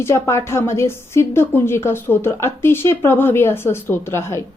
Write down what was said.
तिच्या पाठामध्ये सिद्ध कुंजिका स्तोत्र अतिशय प्रभावी असं स्तोत्र आहे.